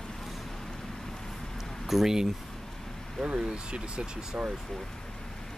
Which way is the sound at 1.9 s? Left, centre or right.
Centre.